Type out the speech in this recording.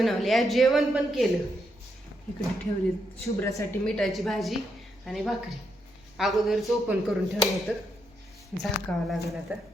बनवले, आज जेवण पण केलं. इकडे ठेवले शुभ्रासाठी मिठाची भाजी आणि भाकरी. अगोदरच ओपन करून ठेवलं होतं, झाकावं लागेल आता.